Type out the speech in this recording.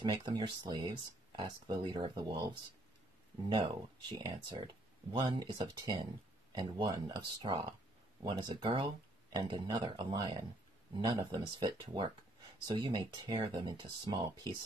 To make them your slaves? Asked the leader of the wolves. No, she answered. One is of tin, and one of straw. One is a girl, and another a lion. None of them is fit to work, so you may tear them into small pieces.